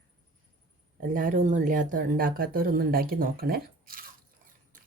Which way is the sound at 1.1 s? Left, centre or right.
Right.